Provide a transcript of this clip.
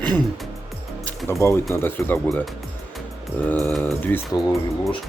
Добавить надо сюда буде 2 столові ложки.